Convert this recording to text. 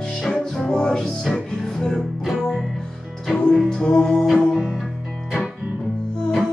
Chez toi, je sais qu'il fait beau tout le temps.